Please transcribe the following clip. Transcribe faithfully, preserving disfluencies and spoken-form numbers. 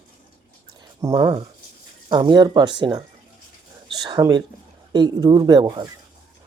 মা, আমি আর পারছি না স্বামীর এই রূঢ় ব্যবহার।